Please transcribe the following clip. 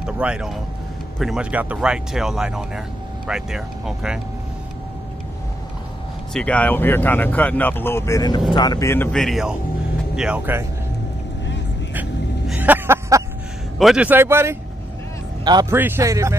The right on. Pretty much got the right tail light on there, right there, okay. See a guy over here kind of cutting up a little bit and trying to be in the video. Yeah, okay. What'd you say, buddy? I appreciate it, man.